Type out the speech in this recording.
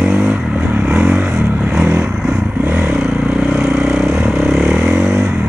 (no speech)